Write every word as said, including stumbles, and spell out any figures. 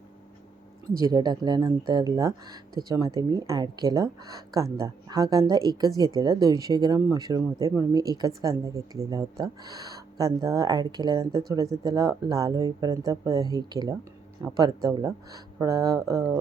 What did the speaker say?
जिरं टाकल्यानंतरला त्याच्यामध्ये मी ॲड केला कांदा. हा कांदा एकच घेतलेला, दोनशे ग्राम मशरूम होते म्हणून मी एकच कांदा घेतलेला होता. कांदा ॲड केल्यानंतर थोडंसं त्याला लाल होईपर्यंत प हे केलं, परतवलं थोडा.